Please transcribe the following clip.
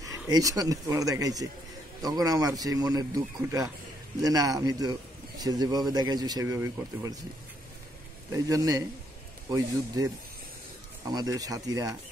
এই জন্য তোমার দেখাইছে। তখন আমার সেই মনের দুঃখটা যে না, আমি তো সে যেভাবে দেখাইছে সেভাবেই করতে পারছি। তাই জন্যে ওই যুদ্ধের আমাদের সাথীরা।